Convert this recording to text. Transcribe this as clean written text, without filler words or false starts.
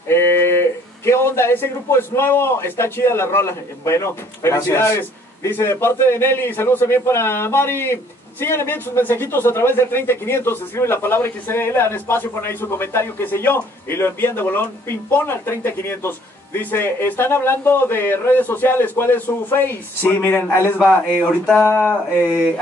¿Qué onda? Ese grupo es nuevo, está chida la rola. Bueno, felicidades. Gracias. Dice, de parte de Nelly, saludos también para Mari. Sigan enviando sus mensajitos a través del 30500. Escriben la palabra XL, dan espacio, ponen ahí su comentario, qué sé yo, y lo envían de bolón ping-pong al 30500. Dice, están hablando de redes sociales, ¿cuál es su face? Sí, miren, ahí les va. Ahorita.